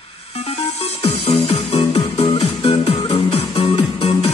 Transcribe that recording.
(no speech)